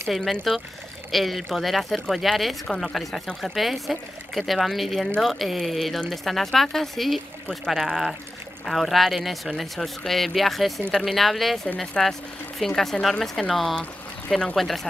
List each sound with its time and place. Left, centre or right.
0.1 s speech: centre
7.8 s speech: centre